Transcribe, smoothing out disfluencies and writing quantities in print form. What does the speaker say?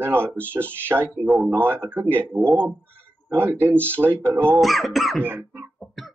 Then I was just shaking all night. I couldn't get warm. I didn't sleep at all. Yeah.